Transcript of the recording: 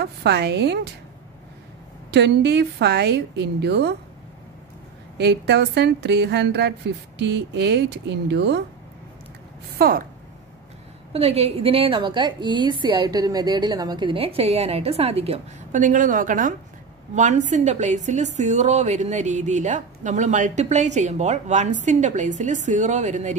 Find 25 into 8358 into 4. അപ്പോൾ നോക്കിയേ, ഇതിനെ നമുക്ക് ഈസി ആയിട്ടൊരു മെത്തേഡിൽ നമുക്കിതിനെ ചെയ്യാനായിട്ട് സാധിക്കും. അപ്പോൾ നിങ്ങൾ നോക്കണം, വൺസിൻ്റെ പ്ലേസിൽ 0 വരുന്ന രീതിയിൽ നമ്മൾ മൾട്ടിപ്ലൈ ചെയ്യുമ്പോൾ വൺസിൻ്റെ പ്ലേസിൽ 0 വരുന്ന